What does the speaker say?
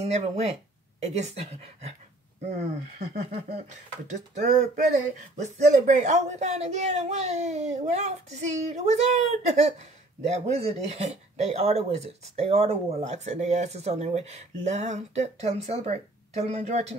Never went against. But the third brother was celebrate. Oh, we're gonna get away. We're off to see the wizard. That wizard, they are the wizards. They are the warlocks, and they asked us on their way. Love, tell them celebrate. Tell them enjoy tonight.